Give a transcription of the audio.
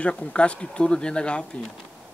Com casca e tudo dentro da garrafinha.